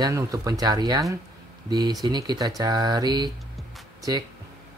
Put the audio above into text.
Dan untuk pencarian di sini kita cari cek.